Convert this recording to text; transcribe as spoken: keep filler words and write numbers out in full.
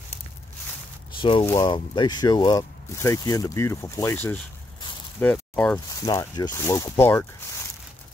So uh, they show up and take you into beautiful places that are not just a local park.